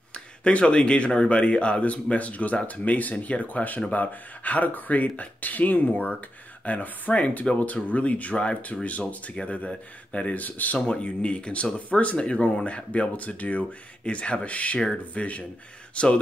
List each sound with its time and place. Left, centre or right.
0.1 s speech: left
10.9 s speech: left
13.1 s speech: left
14.0 s speech: left